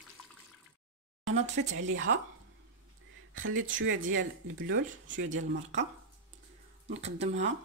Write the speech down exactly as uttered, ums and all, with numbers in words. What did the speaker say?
أنا طفيت عليها، خليت شوية ديال البلول، شوية ديال المرقه، نقدمها.